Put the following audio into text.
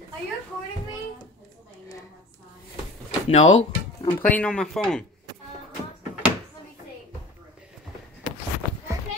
Are you recording me? No, I'm playing on my phone. Let me see.